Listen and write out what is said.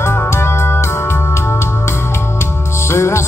Soon I